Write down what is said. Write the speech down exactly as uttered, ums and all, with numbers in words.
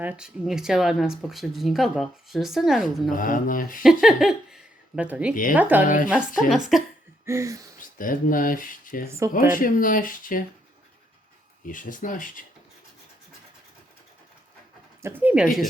I nie chciała nas pokrzywdzić nikogo. Wszyscy na równo tu. dwanaście, Batonik, batonik, maska, maska. czternaście, Super. osiemnaście i szesnaście. A ty nie miałeś I